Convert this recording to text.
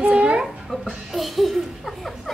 Is it her? Oh.